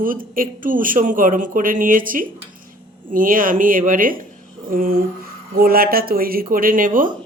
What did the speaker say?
দুধ একটু উষম গরম করে নিয়েছি, নিয়ে আমি এবারে গোলাটা তৈরি করে নেব।